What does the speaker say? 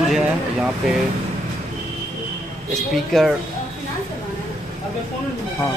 है यहाँ पे स्पीकर। हाँ।